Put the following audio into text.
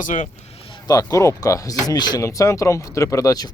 Так, коробка зі зміщеним центром, три передачі.